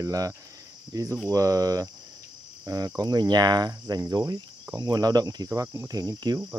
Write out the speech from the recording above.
Là ví dụ có người nhà rảnh rỗi, có nguồn lao động thì các bác cũng có thể nghiên cứu.